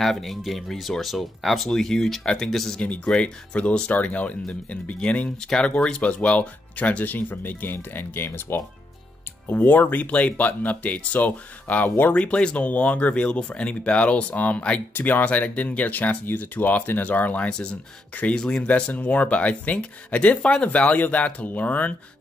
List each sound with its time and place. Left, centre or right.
0.0 s speech: centre
2.8 s speech: left
18.7 s speech: left